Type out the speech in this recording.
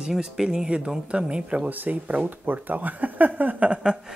Um espelhinho redondo também para você ir para outro portal.